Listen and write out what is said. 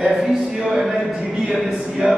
FeCO Ni Gd અને Cr.